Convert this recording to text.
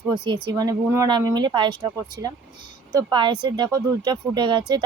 বসিয়েছি, মানে বুনু আর আমি মিলে পায়েসটা করছিলাম। তো পায়েসের দেখো দুধটা ফুটে গেছে।